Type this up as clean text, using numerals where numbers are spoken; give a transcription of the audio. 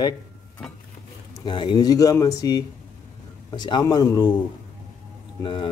Nah, ini juga masih aman bro. Nah,